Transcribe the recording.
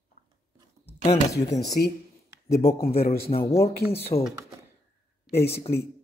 And as you can see, the buck converter is now working. So basically